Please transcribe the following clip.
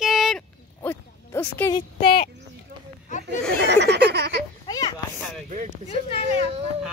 उसके जितने।